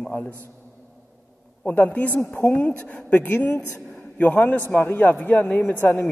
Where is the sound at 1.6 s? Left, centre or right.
Left.